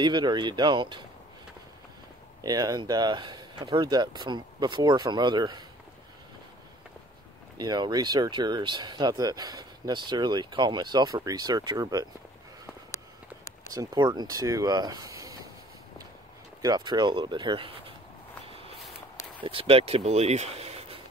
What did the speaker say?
It or you don't. And I've heard that from before from other, you know, researchers. Not that necessarily call myself a researcher, but it's important to get off trail a little bit here. Expect to believe.